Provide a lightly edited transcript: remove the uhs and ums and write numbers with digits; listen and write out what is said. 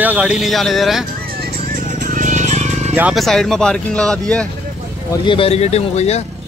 गाड़ी नहीं जाने दे रहे हैं, यहाँ पे साइड में पार्किंग लगा दी है और ये बैरिकेडिंग हो गई है।